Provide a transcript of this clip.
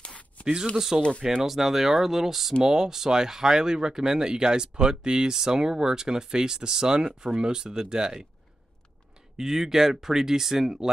These are the solar panels. Now they are a little small, so I highly recommend that you guys put these somewhere where it's going to face the sun for most of the day. You get pretty decent